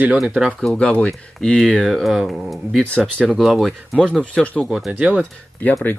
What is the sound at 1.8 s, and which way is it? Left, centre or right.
Speech, centre.